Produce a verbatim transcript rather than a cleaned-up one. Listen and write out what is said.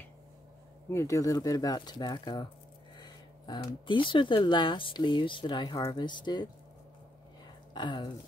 I'm going to do a little bit about tobacco. Um, these are the last leaves that I harvested. Uh,